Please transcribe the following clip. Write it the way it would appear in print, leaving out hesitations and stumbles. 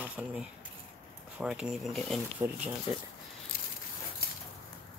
Off on me before I can even get any footage of it.